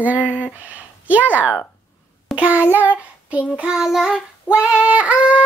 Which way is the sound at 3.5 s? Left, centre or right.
Centre.